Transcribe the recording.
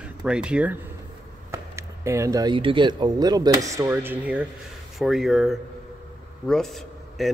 right here. And you do get a little bit of storage in here for your roof.